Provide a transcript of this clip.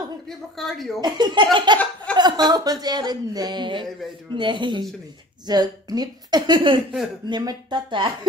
Heb je Bacardi op? Oh, wat erg. Nee. Nee, weten we wel. Dat is ze niet. Zo, knip. Nummer tata.